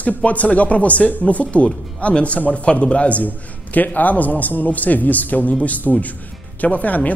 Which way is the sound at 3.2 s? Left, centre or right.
Left.